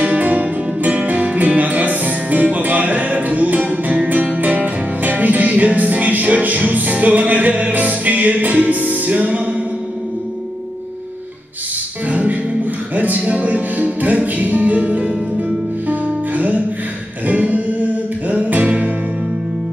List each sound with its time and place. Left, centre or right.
0.0 s music: right
12.1 s music: right